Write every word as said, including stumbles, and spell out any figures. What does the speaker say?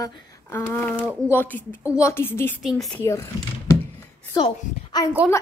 Uh, what is what is these things here? So I'm gonna.